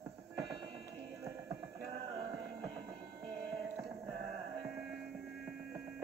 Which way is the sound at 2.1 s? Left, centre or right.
Centre.